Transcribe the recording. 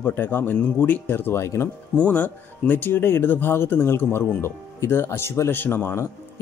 പെട്ടേക്കാം എന്നും കൂടി ചേർത്ത് വായിക്കണം. 3, നെറ്റിയുടെ ഇടതുഭാഗത്ത് നിങ്ങൾക്ക് മറുവുണ്ടോ? ഇത് അശുഭലക്ഷണമാണ്.